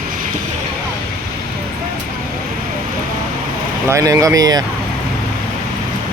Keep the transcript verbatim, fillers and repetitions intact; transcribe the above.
ร้อยหนึ่งก็มี